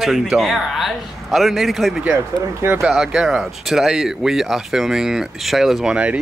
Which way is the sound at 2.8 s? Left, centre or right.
Centre.